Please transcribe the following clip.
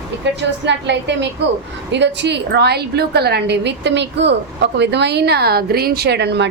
ఇక్కడ చూసినట్లయితే మీకు ఇది వచ్చి royal blue colour అండి, విత్ మీకు ఒక విధమైన గ్రీన్ షేడ్ అనమాట.